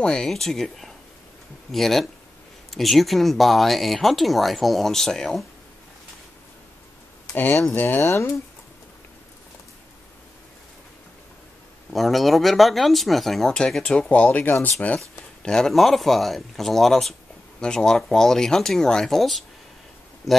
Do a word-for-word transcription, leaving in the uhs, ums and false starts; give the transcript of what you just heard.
Way to get, get it is you can buy a hunting rifle on sale and then learn a little bit about gunsmithing, or take it to a quality gunsmith to have it modified, because a lot of there's a lot of quality hunting rifles that